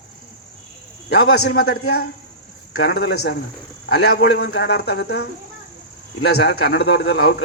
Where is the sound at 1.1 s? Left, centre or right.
Left.